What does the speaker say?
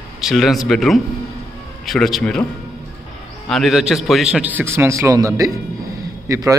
Children's bedroom చూడొచ్చు మీరు. And ఇది వచ్చేసి పొజిషన్ వచ్చి 6 మంత్స్లో ఉందండి. ఈ ప్రాజెక్ట్.